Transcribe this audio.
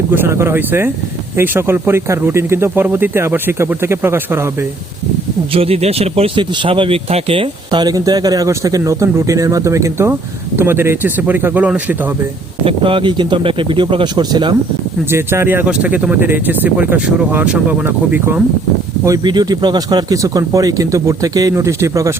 ঘোষণা করা হয়েছে। এই সকল পরীক্ষার রুটিন কিন্তু পরবর্তীতে আবার শিক্ষা বোর্ড থেকে প্রকাশ করা হবে। যদি দেশের পরিস্থিতি স্বাভাবিক থাকে, তাহলে কিন্তু 11 আগস্ট থেকে নতুন রুটিনের মাধ্যমে কিন্তু তোমাদের এইচএসসি পরীক্ষাগুলো অনুষ্ঠিত হবে। একটু আগেই কিন্তু আমরা একটা ভিডিও প্রকাশ করছিলাম যে 4ই আগস্ট থেকে তোমাদের এইচএসসি পরীক্ষা শুরু হওয়ার সম্ভাবনা খুবই কম। ওই ভিডিওটি প্রকাশ করার কিছুক্ষণ পরেই কিন্তু বোর্ড থেকে এই নোটিশটি প্রকাশ।